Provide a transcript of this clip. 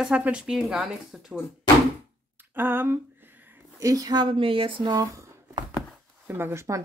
Das hat mit Spielen gar nichts zu tun. Ich habe mir jetzt noch, bin mal gespannt,